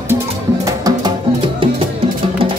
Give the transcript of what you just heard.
(no speech)